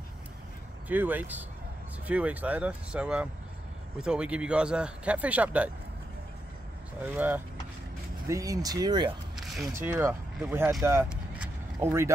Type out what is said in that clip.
It's a few weeks later, so we thought we'd give you guys a catfish update. So the interior that we had all redone.